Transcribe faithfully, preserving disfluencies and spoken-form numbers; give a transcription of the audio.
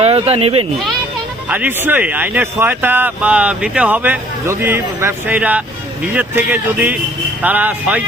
সহায়তা নেবেন? আর নিশ্চয়ই আইনের সহায়তা বা নিতে হবে, যদি ব্যবসায়ীরা নিজের থেকে যদি তারা।